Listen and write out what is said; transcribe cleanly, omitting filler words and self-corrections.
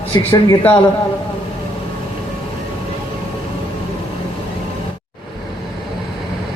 शिक्षण घेता आलं.